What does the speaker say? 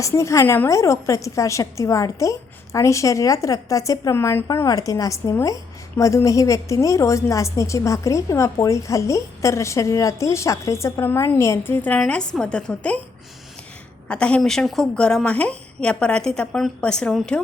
नाचणी खाण्यामुळे रोगप्रतिकारशक्ती वाढते आणि शरीरात रक्ताचे प्रमाण पण वाढते. नाचणीमुळे मधुमेही व्यक्तींनी रोज नाचणीची भाकरी किंवा पोळी खाल्ली तर शरीरातील साखरेचं प्रमाण नियंत्रित राहण्यास मदत होते. आता हे मिश्रण खूप गरम आहे, या परातीत आपण पसरवून ठेवू.